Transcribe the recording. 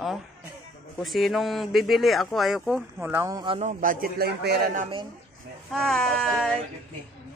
Oh. Kung sinong bibili, ako ayoko. Walang ano, budget lang yung pera namin. Hi!